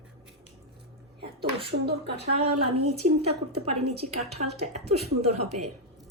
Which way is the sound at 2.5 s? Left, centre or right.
Right.